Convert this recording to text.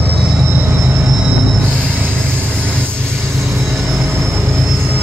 (no speech)